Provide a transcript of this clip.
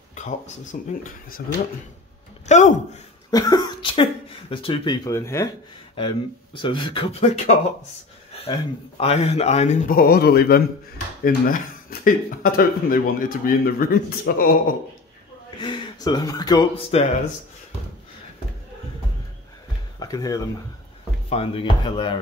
Cots or something. Let's have a look. Oh! There's two people in here. So there's a couple of cots. Ironing board, we'll leave them in there. I don't think they wanted to be in the room at all. So then we'll go upstairs. I can hear them finding it hilarious.